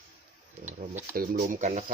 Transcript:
เดี๋ยวเรามาเติมลมกันนะครั